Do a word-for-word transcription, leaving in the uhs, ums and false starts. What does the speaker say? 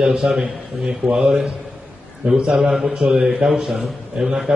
Ya lo saben, son mis jugadores. Me gusta hablar mucho de causa, ¿no? Es una causa.